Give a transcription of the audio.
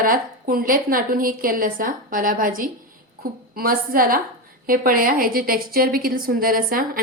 कुंडलेत नाटून ही केल्ले आसा वाला भाजी, खूप मस्त जाला. हे पळया, हेजे टेक्स्चर बी कितलें सुंदर आसा.